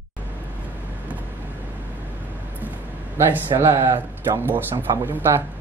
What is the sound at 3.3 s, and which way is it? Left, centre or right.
Speech, right.